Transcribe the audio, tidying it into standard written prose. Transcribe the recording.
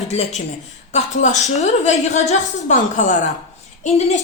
Vidilə kimi qatılaşır və yığacaqsınız bankalara. İndi.